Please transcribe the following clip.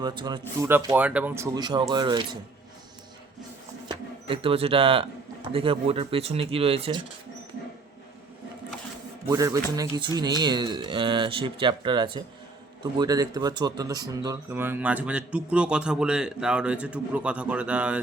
পাচ্ছ ওখানে to the point এবং ছবি সহকারে রয়েছে। দেখতে পাচ্ছ এটা দেখে বইটার পেছনে কি রয়েছে। বইটার পেছনে কিছুই নেই, সেই চ্যাপ্টার আছে। তো বইটা দেখতে পাচ্ছ অত্যন্ত সুন্দর এবং মাঝে মাঝে টুকরো কথা বলে দেওয়া রয়েছে, টুকরো কথা করে দেওয়া।